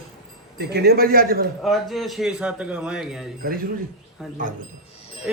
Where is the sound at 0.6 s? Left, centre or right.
Right.